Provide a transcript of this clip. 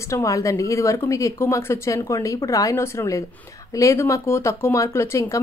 ఇష్టం వాళ్ళదండి. ఇది వరకు మీకు ఎక్కువ మార్క్స్ వచ్చాయనుకోండి, ఇప్పుడు రాయనవసరం లేదు. లేదు మాకు తక్కువ మార్కులు వచ్చాయి ఇంకా.